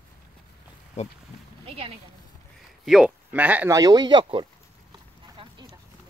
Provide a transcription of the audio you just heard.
Igen. Jó, na jó így akkor? Nekem édes.